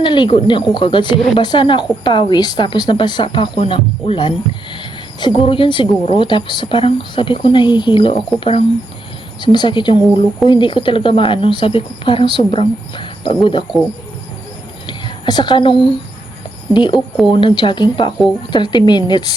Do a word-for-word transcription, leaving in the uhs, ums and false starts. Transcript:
Naligo din ako kagad. Siguro basa na ako pawis, tapos nabasa pa ako ng ulan. Siguro yun siguro. Tapos parang sabi ko nahihilo ako, parang sumasakit yung ulo ko. Hindi ko talaga maano. Sabi ko parang sobrang pagod ako. At saka nung di ko, nag-jogging pa ako thirty minutes.